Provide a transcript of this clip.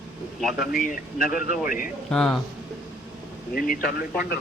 आता मी नगरजवळ आहे. हां. म्हणजे मी चाललोय.